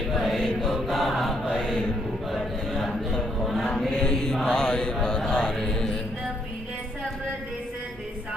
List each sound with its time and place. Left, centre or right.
0.1 s chant: centre
1.5 s mantra: centre
2.6 s a sound: centre
3.4 s mantra: centre
3.8 s chant: centre
4.4 s mantra: left